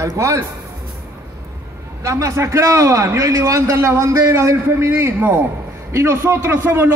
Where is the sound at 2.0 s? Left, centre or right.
Right.